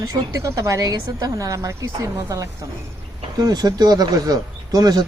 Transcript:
সত্যি কথা বাইরে গেছে তখন আর আমার কিছুই মজা লাগতো না। তুমি সত্যি কথা কইছো, তুমি।